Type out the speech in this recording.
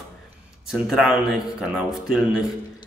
centralnych, kanałów tylnych.